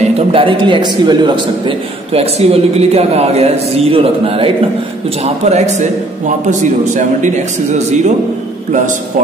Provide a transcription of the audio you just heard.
तो हम directly x की वैल्यू रख सकते हैं। तो x की वैल्यू के लिए क्या कहा गया है, 0 रखना है, राइट ना। तो जहां पर x है वहां पर 0, 17x is 0 plus.